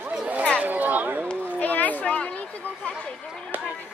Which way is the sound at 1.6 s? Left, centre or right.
Left.